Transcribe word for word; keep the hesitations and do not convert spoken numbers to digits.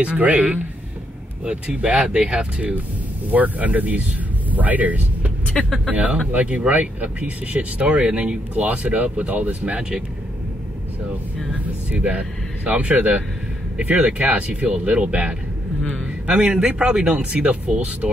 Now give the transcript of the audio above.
Is great, but too bad they have to work under these writers. You know, like you write a piece of shit story and then you gloss it up with all this magic. So Yeah. it's too bad. So I'm sure the if you're the cast, you feel a little bad. Mm-hmm. I mean, they probably don't see the full story.